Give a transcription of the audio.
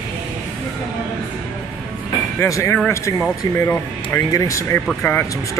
It has an interesting malty middle. I'm getting some apricot, some